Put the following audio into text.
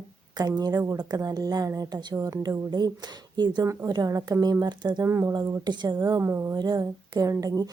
കഞ്ഞിയുടെ കൂടെയൊക്കെ നല്ലതാണ് കേട്ടോ. ചോറിന്റെ കൂടെയും ഇതും ഒരു ഉണക്കമീൻ വറുത്തതും മുളക് പൊട്ടിച്ചതോ മോരോ ഒക്കെ ഉണ്ടെങ്കിൽ.